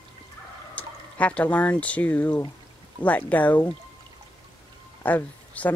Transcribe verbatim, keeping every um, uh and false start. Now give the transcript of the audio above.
Have to learn to let go of some.